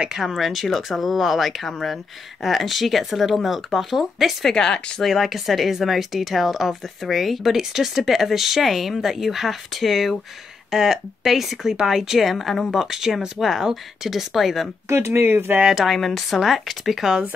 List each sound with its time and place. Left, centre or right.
0.1 s speech: centre
4.5 s speech: centre
5.0 s speech: centre
10.7 s speech: centre
15.0 s speech: right
15.7 s speech: centre